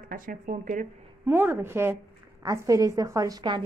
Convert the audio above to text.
قشنگ فرم گرفت. مرغ که از فریزر خارج کردیم.